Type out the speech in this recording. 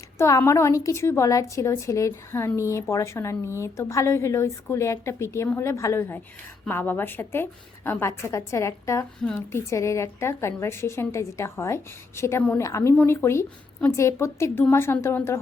তো আমারও অনেক কিছুই বলার ছিল ছেলের নিয়ে, পড়াশোনা নিয়ে। তো ভালোই হলো, স্কুলে একটা পিটিএম হলে ভালোই হয়, মা বাবার সাথে বাচ্চা কাচ্চার একটা টিচারের একটা কনভারসেশনটা যেটা হয়, সেটা আমি মনে করি যে প্রত্যেক 2 মাস অন্তর অন্তর।